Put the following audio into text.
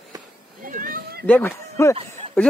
देख।